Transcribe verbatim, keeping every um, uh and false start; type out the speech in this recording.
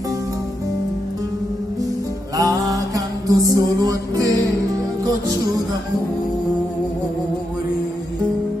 La canto solo a te, goccio d'amore.